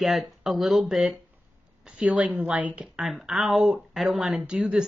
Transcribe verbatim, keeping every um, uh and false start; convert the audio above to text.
Get a little bit feeling like I'm out, I don't want to do this.